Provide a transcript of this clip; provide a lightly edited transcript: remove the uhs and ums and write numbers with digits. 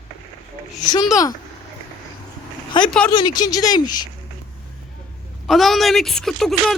Şunda. Hayır pardon, ikincideymiş. Adamın da M249 var.